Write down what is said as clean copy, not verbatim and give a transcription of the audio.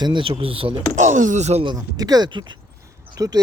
Seni de çok hızlı sallıyor. Al, hızlı salladım. Dikkat et, tut. Tut.